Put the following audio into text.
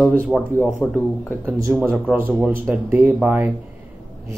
Service what we offer to consumers across the world so that they buy.